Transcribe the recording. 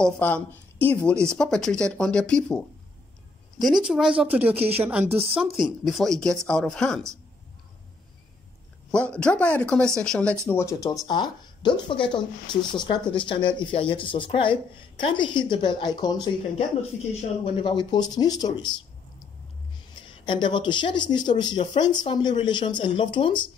Of evil is perpetrated on their people. They need to rise up to the occasion and do something before it gets out of hand. Well, drop by at the comment section, let us know what your thoughts are. Don't forget to subscribe to this channel if you are yet to subscribe. Kindly hit the bell icon so you can get notification whenever we post new stories. Endeavor to share these new stories with your friends, family, relations, and loved ones.